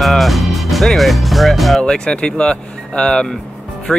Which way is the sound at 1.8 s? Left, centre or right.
Centre.